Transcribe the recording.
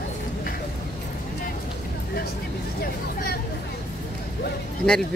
هنا.